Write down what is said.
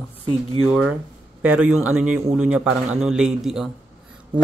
Figure. Pero yung ano niya, yung ulo niya parang ano, lady, oh.